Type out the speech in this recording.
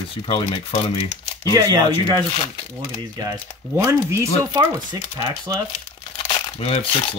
You probably make fun of me. Yeah, you guys are. Look at these guys. 1 V so far with 6 packs left. We only have 6